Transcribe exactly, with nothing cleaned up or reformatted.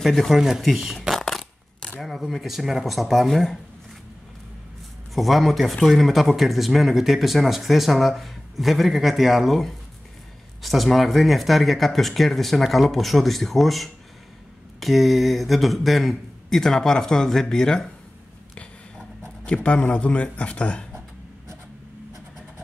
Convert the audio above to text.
Πέντε χρόνια τύχη. Για να δούμε και σήμερα πώς θα πάμε. Φοβάμαι ότι αυτό είναι μετά από κερδισμένο, γιατί έπεσε ένας χθες, αλλά δεν βρήκα κάτι άλλο. Στα σμαραγδένια εφτάρια κάποιος κέρδισε ένα καλό ποσό δυστυχώς και δεν, το, δεν ήταν να πάρω αυτό, αλλά δεν πήρα. Και πάμε να δούμε αυτά.